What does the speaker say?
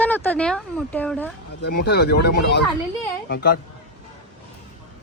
होतं ना मोठं एवढं. आता मोठ्या झालं, एवढ्या मोठ्या. झालेली आहे. हा, काढ.